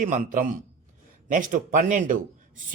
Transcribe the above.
మంత్రం. నెక్స్ట్ 12.